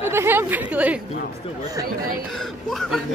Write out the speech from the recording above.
For the Hamburglar. Dude, I'm still working.